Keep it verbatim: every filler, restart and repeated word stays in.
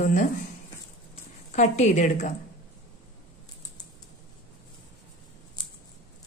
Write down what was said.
ഒന്ന് കട്ട് ചെയ്തെടുക്കാം.